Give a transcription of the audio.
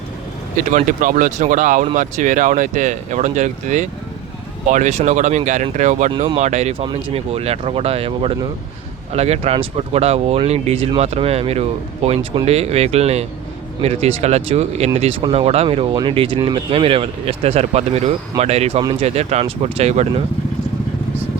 ఎటువంటి ప్రాబ్లం వచ్చినా కూడా ఆవును మార్చి వేరే ఆవును అయితే ఇవ్వడం జరుగుతుంది. పాలు విషయంలో కూడా మేము గ్యారంటీ ఇవ్వబడును. మా డైరీ ఫామ్ నుంచి మీకు లెటర్ కూడా ఇవ్వబడును. అలాగే ట్రాన్స్పోర్ట్ కూడా ఓన్లీ డీజిల్ మాత్రమే మీరు పోయించుకుని వెహికల్ని మీరు తీసుకెళ్ళచ్చు. ఎన్ని తీసుకున్నా కూడా మీరు ఓన్లీ డీజిల్ నిమిత్తమే మీరు ఇస్తే సరిపోద్ది. మీరు మా డైరీ ఫామ్ నుంచి అయితే ట్రాన్స్పోర్ట్ చేయబడును.